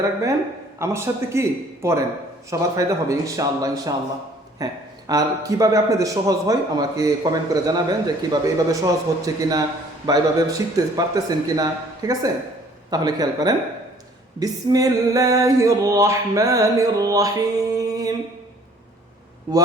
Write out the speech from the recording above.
রাখবেন, আমার সাথে কি পড়েন, সবার ফায়দা হবে ইনশাআল্লাহ, ইনশাআল্লাহ। হ্যাঁ, আর কিভাবে আপনাদের সহজ হয় আমাকে কমেন্ট করে জানাবেন যে কিভাবে এইভাবে সহজ হচ্ছে কিনা বা এইভাবে শিখতে পারতেছেন কিনা, ঠিক আছে? তাহলে খেয়াল করেন, বিসমিল্লাহির রহমানির রহিম।